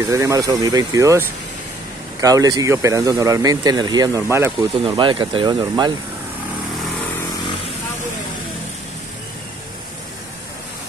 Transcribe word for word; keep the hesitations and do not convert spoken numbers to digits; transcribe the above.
tres de marzo de dos mil veintidós. Cable sigue operando normalmente, energía normal, acueducto normal, alcantarillado normal.